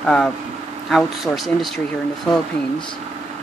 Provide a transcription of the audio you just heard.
outsource industry here in the Philippines.